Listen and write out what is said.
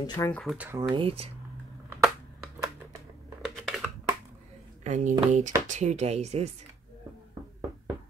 Tranquil Tide, and you need 2 daisies.